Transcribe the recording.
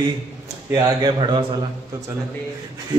ये आ गया भड़वा साला, तो चलो।